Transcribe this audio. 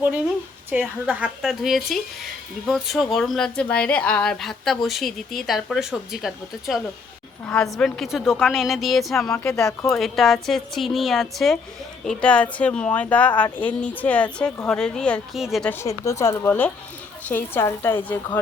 করিনি, হাতটা ধুয়েছি, বিভৎস গরম লাগছে বাইরে। আর ভাতটা বসিয়ে দিতি, তারপরে সবজি কাটবো। তো চলো, হাজব্যান্ড কিছু দোকানে এনে দিয়েছে আমাকে। দেখো, এটা আছে চিনি আছে, এটা আছে ময়দা, আর এর নিচে আছে ঘরেরই আর কি যেটা সেদ্ধ চাল বলে সেই চালটা, এই যে ঘরে।